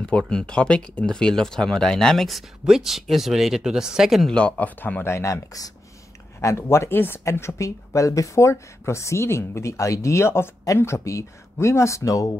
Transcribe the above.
Important topic in the field of thermodynamics, which is related to the second law of thermodynamics. And what is entropy? Well, before proceeding with the idea of entropy, we must know